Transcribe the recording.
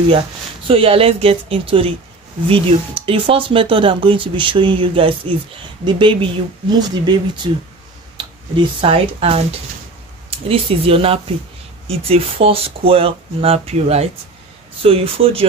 So yeah, let's get into the video. The first method I'm going to be showing you guys is the baby. You move the baby to the side, and this is your nappy. It's a 4 square nappy, right? So you fold your